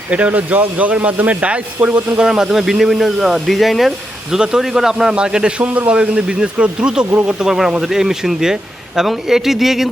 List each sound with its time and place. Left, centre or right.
0.1 s speech: right
2.1 s a man's voice: centre
7.4 s a man's voice: centre